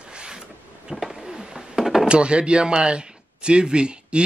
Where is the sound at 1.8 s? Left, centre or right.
Centre.